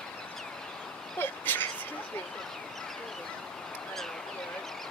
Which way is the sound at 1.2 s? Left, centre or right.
Left.